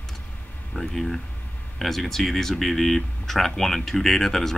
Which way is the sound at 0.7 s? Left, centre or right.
Centre.